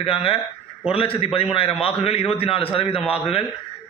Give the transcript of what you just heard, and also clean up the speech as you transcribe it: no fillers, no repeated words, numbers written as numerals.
இருக்காங்க. 1,13,000 வாக்குகள், 24% வாக்குகள்.